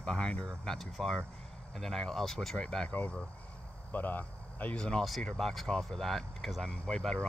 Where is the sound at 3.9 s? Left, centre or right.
Left.